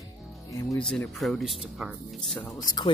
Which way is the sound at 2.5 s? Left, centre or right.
Centre.